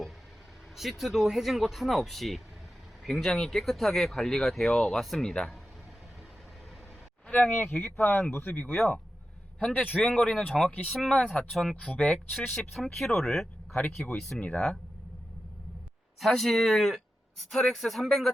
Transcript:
시트도 해진 곳 하나 없이 굉장히 깨끗하게 관리가 되어 왔습니다. 차량의 계기판 모습이고요. 현재 주행거리는 정확히 104,973km를 가리키고 있습니다. 사실 스타렉스 3밴.